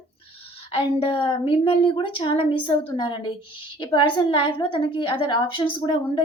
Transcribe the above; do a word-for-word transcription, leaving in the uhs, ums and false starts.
And మిమ్మల్ని కూడా చాలా మిస్ అవుతున్నారండి. ఈ పర్సన్ లైఫ్లో తనకి అదర్ ఆప్షన్స్ కూడా ఉండవు.